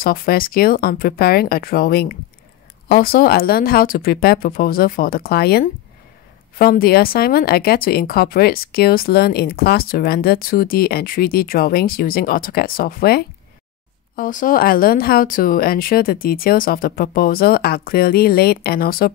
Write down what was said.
Software skill on preparing a drawing. Also, I learned how to prepare proposal for the client. From the assignment, I get to incorporate skills learned in class to render 2D and 3D drawings using AutoCAD software. Also, I learned how to ensure the details of the proposal are clearly laid and also